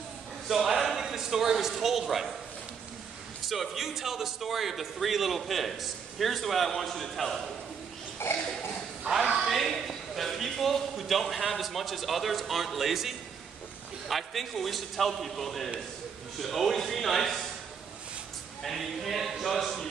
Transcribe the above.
So I don't think the story was told right. So if you tell the story of the three little pigs, here's the way I want you to tell it. I think that people who don't have as much as others aren't lazy. I think what we should tell people is you should always be nice, and you can't judge people.